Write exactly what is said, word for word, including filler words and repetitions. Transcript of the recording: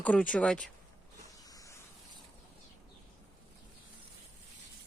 Закручувати.